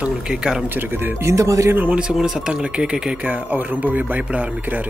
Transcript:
கேட்க ஆரம்பிச்சிருக்குது. இந்த மாதிரியான அமானுஷமான சத்தங்களை கேட்க கேட்க அவர் ரொம்பவே பயப்பட ஆரம்பிக்கிறாரு.